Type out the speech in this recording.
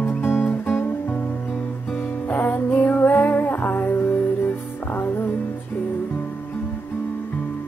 Anywhere I would have followed you.